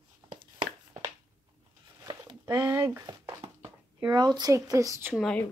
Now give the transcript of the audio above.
Bag. Here, I'll take this to my